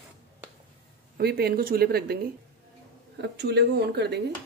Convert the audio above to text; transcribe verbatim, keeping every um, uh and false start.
अभी पैन को चूल्हे पर रख देंगे। अब चूल्हे को ऑन कर देंगे।